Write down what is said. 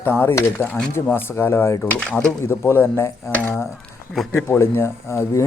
Tar ചെയ്തിട്ട് 5 മാസക്കാലമായിട്ടുള്ളൂ. അതും ഇതുപോലെ തന്നെ പൊട്ടിപ്പൊളിഞ്ഞ്.